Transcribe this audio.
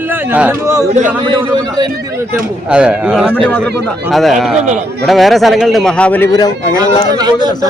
അതെ അതെ. ഇവിടെ വേറെ സ്ഥലങ്ങളുണ്ട്, മഹാബലിപുരം അങ്ങനെയുള്ള.